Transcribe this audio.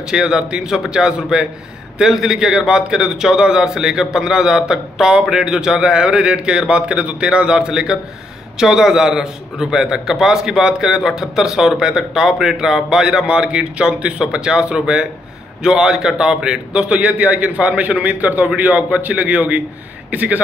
6,350 रुपये। तिल तिली की अगर बात करें तो 14,000 से लेकर 15,000 तक टॉप रेट जो चल रहा है। एवरेज रेट की अगर बात करें तो 13,000 से लेकर 14,000 रुपये तक। कपास की बात करें तो 7800 रुपये तक टॉप रेट रहा। बाजरा मार्केट 3450 रुपये जो आज का टॉप रेट। दोस्तों ये थी आज की इन्फॉर्मेशन। उम्मीद करता हूँ वीडियो आपको अच्छी लगी होगी। इसी के साथ।